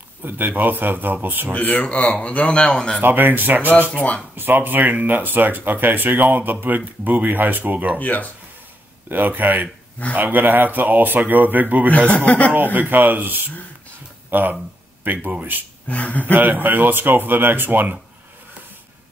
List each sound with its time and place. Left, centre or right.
0.2 s speech: right
1.5 s a man's voice: left; by 3.0 s centre
3.0 s speech: right
8.0 s speech: left
9.1 s speech: right
12.1 s a man's voice: left
12.7 s speech: right
15.9 s speech: left
16.3 s speech: right